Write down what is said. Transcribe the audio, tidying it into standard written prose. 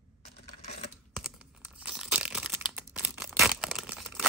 (no speech)